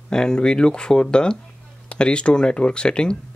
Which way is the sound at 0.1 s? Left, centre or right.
Centre.